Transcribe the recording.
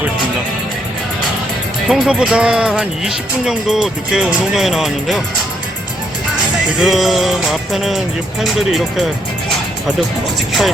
있습니다. 평소보다 한 20분 정도 늦게 운동장에 나왔는데요. 지금 앞에는 이 팬들이 이렇게 가득 차.